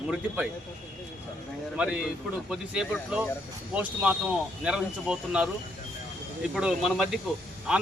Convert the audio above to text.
మృతిపై మరి ఇప్పుడు కొద్దిసేపట్లో పోస్ట్ మార్టం నిర్వహించబోతున్నారు. ఇప్పుడు మన మధ్యకు.